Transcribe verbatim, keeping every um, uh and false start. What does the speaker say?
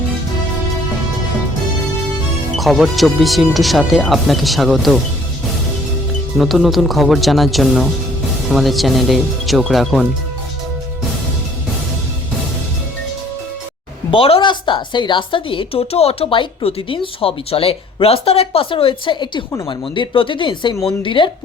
খবর চব্বিশ ইন্টুর সাথে আপনাকে স্বাগত। নতুন নতুন খবর জানার জন্য আমাদের চ্যানেলে চোখ রাখুন। বড় রাস্তা, সেই রাস্তা দিয়ে টোটো, অটো, বাইক প্রতিদিন সবই চলে। রাস্তার এক পাশে রয়েছে একটি হনুমান মন্দির। প্রতিদিন সেই মন্দিরের।